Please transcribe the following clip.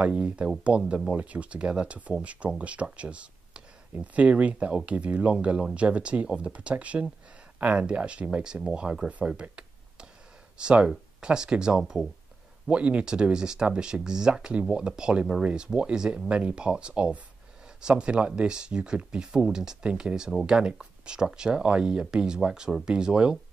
I.e. they will bond the molecules together to form stronger structures. In theory, that will give you longer longevity of the protection, and it actually makes it more hygrophobic. So, classic example, what you need to do is establish exactly what the polymer is. What is it many parts of? Something like this, you could be fooled into thinking it's an organic structure, i.e. a beeswax or a bees oil.